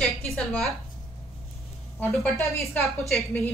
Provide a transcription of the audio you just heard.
Check की सलवार और दुपट्टा भी इसका आपको चेक में ही।